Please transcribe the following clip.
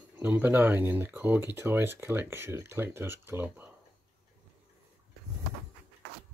Number 9 in the Corgi Toys Collectors Club.